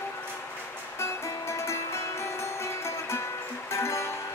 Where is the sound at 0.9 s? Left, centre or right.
Left.